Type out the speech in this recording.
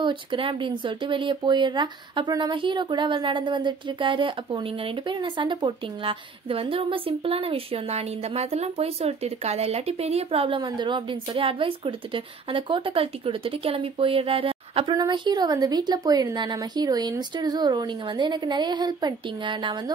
வச்சுக்கிறேன் அப்படின்னு சொல்லிட்டு வெளியே போயிடுறா. அப்புறம் நம்ம ஹீரோ கூட அவர் நடந்து வந்துட்டு இருக்காரு. அப்போ நீங்க ரெண்டு பேரும் என்ன சண்டை போட்டீங்களா, இது வந்து ரொம்ப சிம்பிளான விஷயம் தான், நீ இந்த மாதிரிலாம் போய் சொல்லிட்டு இருக்காத, இல்லாட்டி பெரிய ப்ராப்ளம் வந்துடும் அப்படின்னு சொல்லி அட்வைஸ் கொடுத்துட்டு அந்த கோட்டை கழட்டி கொடுத்துட்டு கிளம்பி போயிடுறாரு. அப்புறம் நம்ம ஹீரோ வந்து வீட்டில் போயிருந்தா நம்ம ஹீரோயின் மிஸ்டர் ஜோரோ நீங்க வந்து எனக்கு நிறைய ஹெல்ப் பண்ணிட்டீங்க, நான் வந்து